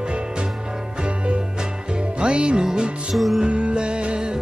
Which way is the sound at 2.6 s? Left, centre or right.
Right.